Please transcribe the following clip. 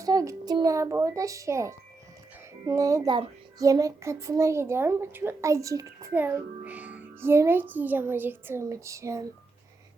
Gittiğim yer bu arada şey. Neden? Yemek katına gidiyorum. Çok acıktım. Yemek yiyeceğim acıktığım için.